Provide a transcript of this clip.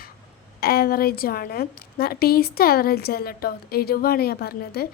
ആവറേജാണ്. Taste average അല്ല കേട്ടോ, എരിവാണ് ഞാൻ പറഞ്ഞത്.